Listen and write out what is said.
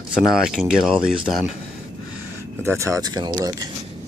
So now I can get all these done. But that's how it's going to look.